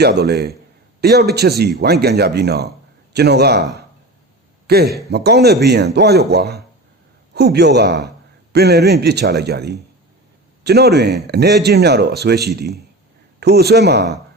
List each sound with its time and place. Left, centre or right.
0.0 s a man's voice: right